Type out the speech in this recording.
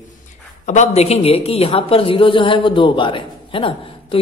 अब आप देखेंगे कि यहाँ पर 0 जो है वो 2 बार है, है ना। तो।